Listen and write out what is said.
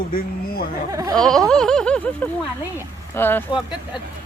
ดึงมั่วครับ โอ้ มั่วเลย เออ ออกก็